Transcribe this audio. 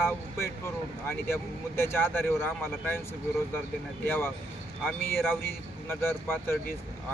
उपयोग करून आणि त्या मुद्द्याच्या आधारावर आम्हाला कायमस्वरूपी रोजगार देण्यात यावा. आम्ही राहुरी नगर, पाथर्डी.